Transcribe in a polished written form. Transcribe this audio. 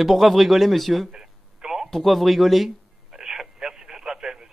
Et pourquoi vous rigolez, monsieur? Comment? Pourquoi vous rigolez? Merci de votre appel, monsieur.